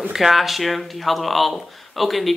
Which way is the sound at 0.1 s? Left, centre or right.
Centre.